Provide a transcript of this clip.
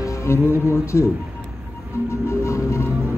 In World War II.